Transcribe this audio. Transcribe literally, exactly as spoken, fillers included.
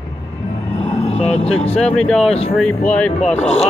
So it took seventy dollars free play plus a hot.